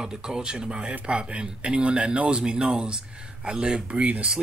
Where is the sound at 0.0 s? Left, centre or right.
Centre.